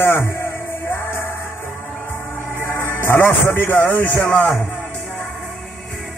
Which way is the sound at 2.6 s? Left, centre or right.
Left.